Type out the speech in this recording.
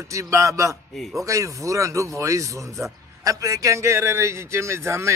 Kuti baba wakaivhura ndobva waizunza. Apa ikange yarara ichichemedza amai.